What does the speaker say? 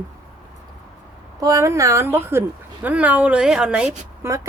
เพราะว่ามันหนาวมันบ่ขึ้น มันเน่าเลย เอาไหนมา